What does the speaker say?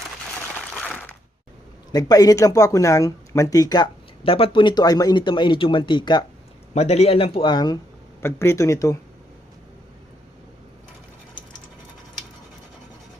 Nagpainit lang po ako ng mantika. Dapat po nito ay mainit na mainit yung mantika. Madalian lang po ang pagprito nito.